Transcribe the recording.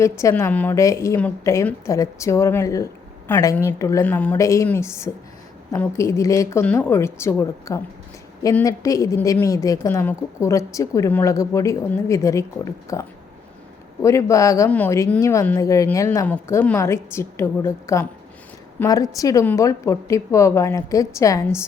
വെച്ച നമ്മുടെ ഈ മുട്ടയും തലച്ചോറും അടങ്ങിയിട്ടുള്ള നമ്മുടെ ഈ മിക്സ് നമുക്ക് ഇതിലേക്കൊന്ന് ഒഴിച്ചു കൊടുക്കാം. എന്നിട്ട് ഇതിന്റെ മീതേക്ക് നമുക്ക് കുറച്ച് കുരുമുളക് പൊടി ഒന്ന് വിതറി കൊടുക്കാം. ഒരു ഭാഗം മൊരിഞ്ഞ് വന്നു കഴിഞ്ഞാൽ നമുക്ക് മറിച്ചിട്ട് കൊടുക്കാം. മറിച്ചിടുമ്പോൾ പൊട്ടിപ്പോവാനൊക്കെ ചാൻസ്.